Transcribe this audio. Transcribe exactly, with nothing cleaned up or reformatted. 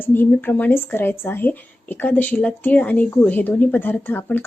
नेहमीप्रमाणेच करायचं आहे. एकादशीला तीळ आणि गूळ हे दोन्ही पदार्थ आपण.